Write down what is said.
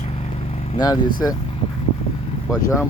Neredeyse bacağım.